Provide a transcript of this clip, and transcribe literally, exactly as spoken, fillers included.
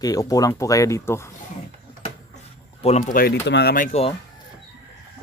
Okay, upo lang po kayo dito. Upo lang po kayo dito mga kamay ko. Oh.